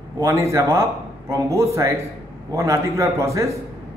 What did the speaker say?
One is above from both sides, one articular process.